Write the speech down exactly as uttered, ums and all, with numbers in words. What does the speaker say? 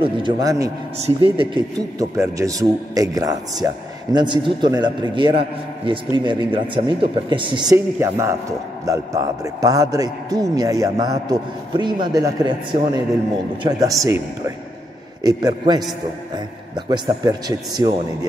Di Giovanni si vede che tutto per Gesù è grazia. Innanzitutto nella preghiera gli esprime il ringraziamento perché si sente amato dal Padre. Padre, tu mi hai amato prima della creazione del mondo, cioè da sempre. E per questo, eh, da questa percezione di